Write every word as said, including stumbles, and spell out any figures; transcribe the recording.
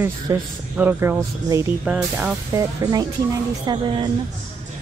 Here's this little girl's ladybug outfit for nineteen ninety-seven.